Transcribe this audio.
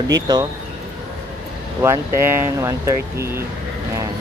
Dito, 110, 130. Ayan.